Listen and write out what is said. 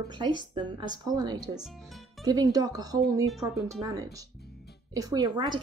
Replaced them as pollinators, giving Doc a whole new problem to manage. If we eradicate